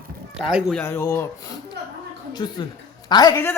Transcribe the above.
아이고, 야, 요 주스. 아, 괜찮아.